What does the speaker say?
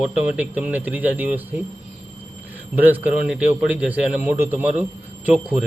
Automatic તમને ત્રીજા દિવસથી બ્રશ કરવાની ટેવ પડી જશે અને મોઢું તમારું ચોખ્ખું રહેશે.